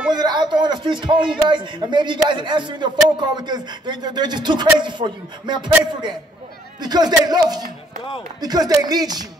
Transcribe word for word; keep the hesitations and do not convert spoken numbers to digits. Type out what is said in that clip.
The ones that are out there on the streets calling you guys, and maybe you guys aren't answering their phone call because they're, they're, they're just too crazy for you. Man, pray for them. Because they love you. Because they need you.